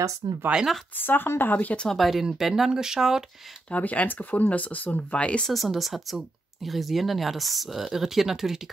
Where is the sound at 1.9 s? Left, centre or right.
Centre.